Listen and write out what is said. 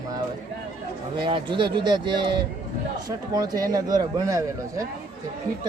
આવે. હવે આ જુદા જુદા જે ષટકોણ છે એના દ્વારા બનાવેલો છે, જે ફીટ.